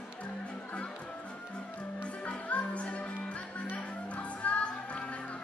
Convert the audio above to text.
Comment? C'est pas grave, vous savez, mademoiselle, bonsoir. D'accord.